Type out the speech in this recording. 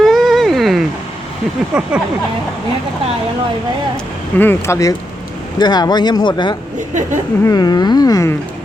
ม เนื้อกระต่ายอร่อยไหมอ่ะ กัดอีก อย่าหาว่าเหี้ยมโหดนะฮะ อื้อหือ